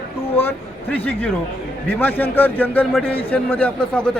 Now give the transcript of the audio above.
21360. Bhimashankar जंगल मेडिसिनमध्ये आपलं स्वागत आहे.